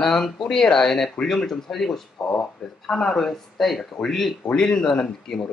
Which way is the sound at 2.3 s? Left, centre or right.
Centre.